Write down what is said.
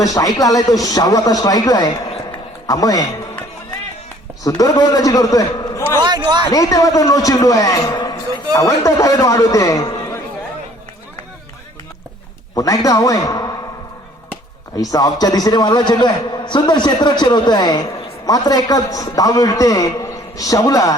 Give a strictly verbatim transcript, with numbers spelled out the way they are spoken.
स्ट्राईकला आलाय तो शाहू आता स्ट्राईकला आहे. अमय सुंदर गोलंदाजी करतोय आणि इथे मात्र नो चेंडू आहे. अवंत धावेत वाढवते. पुन्हा एकदा हवंय काहीसा ऑफच्या दिशेने मारला चेंडू आहे. सुंदर क्षेत्ररक्षण होत आहे, मात्र एकच धाव मिळते शाहूला.